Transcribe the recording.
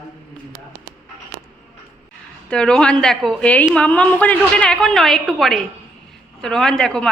তো রোহান দেখো, এই মাম্মাম ওখানে ঢোকে না, এখন নয়, একটু পরে। তো রোহান দেখো।